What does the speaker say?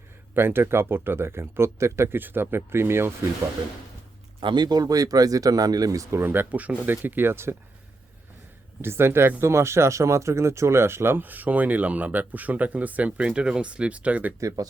প্যান্টের কাপড়টা দেখেন, প্রত্যেকটা কিছুতে আপনি প্রিমিয়াম ফিল পাবেন। আমি বলবো এই প্রাইস এটা না নিলে মিস করবেন। ব্যাক পোর্শনটা দেখি কি আছে। ডিজাইনটা একদম আসা মাত্র কিন্তু চলে আসলাম, সময় নিলাম না। ব্যাক পোর্শনটা কিন্তু সেম প্রিন্টের এবং স্লিভসটা দেখতে পাচ্ছেন।